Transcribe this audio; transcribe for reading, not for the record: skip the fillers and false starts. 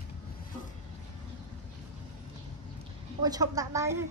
អូឈប់ដាក់ដៃ។